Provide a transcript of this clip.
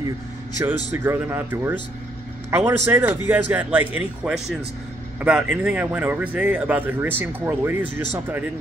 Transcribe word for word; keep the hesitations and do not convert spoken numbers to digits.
You chose to grow them outdoors. I want to say though, if you guys got like any questions about anything I went over today about the Hericium coralloides or just something I didn't